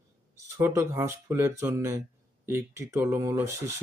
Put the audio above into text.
ছোট ঘাসফুলের জন্যে একটি টলমল শিশির।